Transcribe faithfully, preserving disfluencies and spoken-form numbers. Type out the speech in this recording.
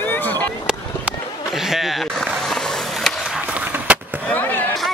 Yeah.